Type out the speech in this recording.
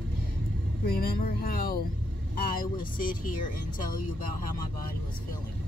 Remember how I would sit here and tell you about how my body was feeling?